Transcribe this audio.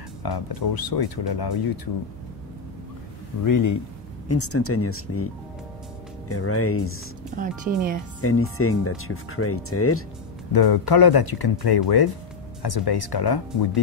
But also it will allow you to really instantaneously erase Oh, genius. Anything that you've created. The color that you can play with as a base color would be